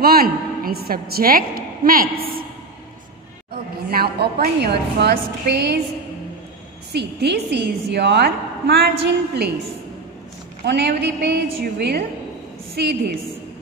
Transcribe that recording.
1 and subject Maths. Okay, now open your first page. See, this is your margin place. On every page you will see this.